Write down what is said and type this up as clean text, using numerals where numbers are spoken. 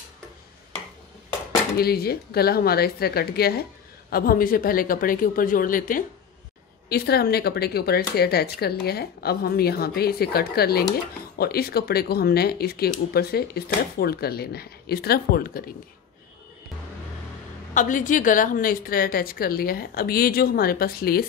ये लीजिए, गला हमारा इस तरह कट गया है। अब हम इसे पहले कपड़े के ऊपर जोड़ लेते हैं। इस तरह हमने कपड़े के ऊपर इसे अटैच कर लिया है। अब हम यहाँ पे इसे कट कर लेंगे और इस कपड़े को हमने इसके ऊपर से इस तरह फोल्ड कर लेना है। इस तरह फोल्ड करेंगे। अब लीजिए, गला हमने इस तरह अटैच कर लिया है। अब ये जो हमारे पास लेस